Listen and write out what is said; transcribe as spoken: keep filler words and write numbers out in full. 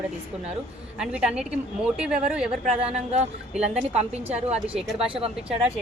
తీసుకున్నారు. అండ్ వీటన్నిటికీ మోటివ్ ఎవరు, ఎవరు ప్రధానంగా వీళ్ళందరినీ పంపించారు? అది శేఖర్ బాషా పంపించాడా?